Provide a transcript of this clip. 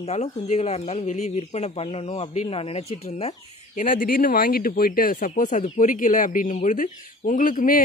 இருந்தாலும் குஞ்சுகளாக இருந்தாலும் வெளியே விற்பனை பண்ணணும் அப்படின்னு நான் நினச்சிட்டு இருந்தேன். ஏன்னா திடீர்னு வாங்கிட்டு போயிட்டு சப்போஸ் அது பொறிக்கலை அப்படின்னும் பொழுது உங்களுக்குமே.